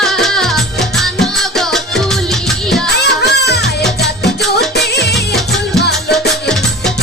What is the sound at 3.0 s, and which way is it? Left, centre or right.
Music, left.